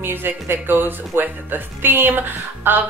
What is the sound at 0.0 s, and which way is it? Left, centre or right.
Speech, right.